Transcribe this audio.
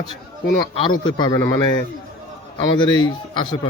কোনো আড়তে পাবে না, মানে আমাদের এই আশেপাশে।